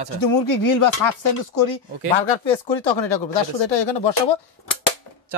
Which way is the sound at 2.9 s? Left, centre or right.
Left.